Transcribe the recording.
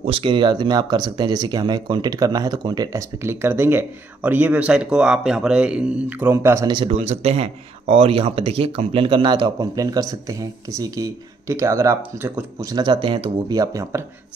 उसके रिगार्डिंग में आप कर सकते हैं। जैसे कि हमें कॉन्टैक्ट करना है तो कॉन्टैक्ट एस पे क्लिक कर देंगे और ये वेबसाइट को आप यहाँ पर क्रोम पे आसानी से ढूंढ सकते हैं। और यहाँ पर देखिए कंप्लेन करना है तो आप कंप्लेन कर सकते हैं किसी की, ठीक है। अगर आप उनसे कुछ पूछना चाहते हैं तो वो भी आप यहाँ पर।